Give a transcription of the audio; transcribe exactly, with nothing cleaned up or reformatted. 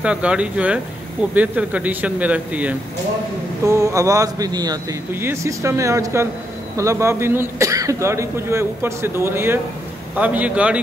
गाड़ी जो है वो बेहतर कंडीशन में रहती है, तो आवाज़ भी नहीं आती। तो ये सिस्टम है आजकल, मतलब अब इन्होंने गाड़ी को जो है ऊपर से धो ली है, अब ये गाड़ी।